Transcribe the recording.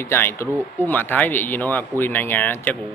ကြရင်သူတို့ဥပမာထိုင်းတွေအရင်တော့ကကိုရီနိုင်ငံကြက်ကို